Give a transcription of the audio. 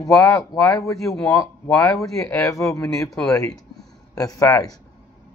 Why would you ever manipulate the facts?